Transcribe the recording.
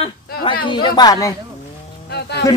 ມາຂີ່ຈັກບາດນີ້.